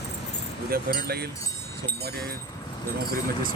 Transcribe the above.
उद्या भरडला येईल, सोमवारी धर्मपुरीमध्ये.